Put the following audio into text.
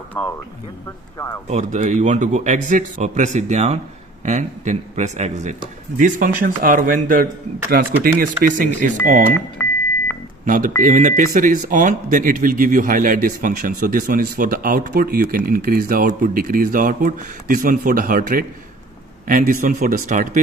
Mode. Infant child. Or you want to go exit, or press it down and then press exit. These functions are when the transcutaneous pacing is on. Now when the pacer is on, then it will give you highlight this function. So this one is for the output. You can increase the output, decrease the output. This one for the heart rate, and this one for the start.